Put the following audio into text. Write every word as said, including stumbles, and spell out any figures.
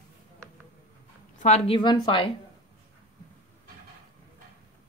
For given phi,